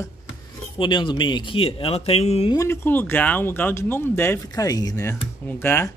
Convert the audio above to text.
Olhando bem aqui, ela caiu em um único lugar, um lugar onde não deve cair, né? Um lugar.